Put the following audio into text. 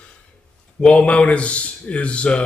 Wall mount is